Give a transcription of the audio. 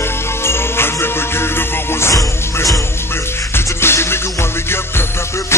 I never get over what's on me. Just a nigga while he got pep, pep, pep.